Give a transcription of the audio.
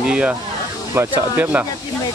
Đi vào chợ tiếp nào.